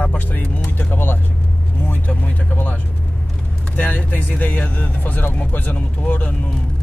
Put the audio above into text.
Dá para extrair muita cabalagem. Muita, muita cabalagem. Tens ideia de fazer alguma coisa no motor?